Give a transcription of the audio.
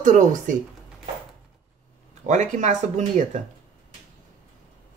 Trouxe. Olha que massa bonita.